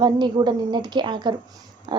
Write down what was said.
అవన్నీ కూడా నిన్నటికే ఆఖరు.